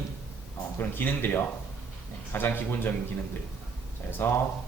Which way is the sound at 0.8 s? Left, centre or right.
Left.